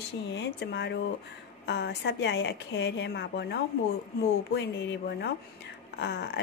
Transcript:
ရှိရင် ကျမတို့ ဆပ်ပြာရဲ့အခဲထဲမှာပေါ့နော် မှိုပွင့်လေးတွေပေါ့နော်။